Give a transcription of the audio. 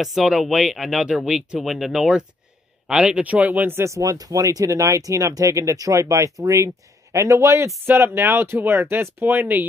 Minnesota wait another week to win the North? I think Detroit wins this one 22-19. I'm taking Detroit by 3. And the way it's set up now to where at this point in the